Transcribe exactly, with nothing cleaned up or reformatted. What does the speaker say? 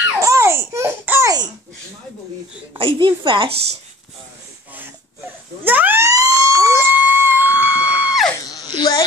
Hey! Hey! Are you being fresh? No! Let